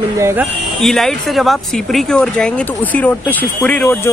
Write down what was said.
मिल जाएगा। इलाइट से जब आप सीपरी की ओर जाएंगे तो उसी रोड पे शिवपुरी रोड जो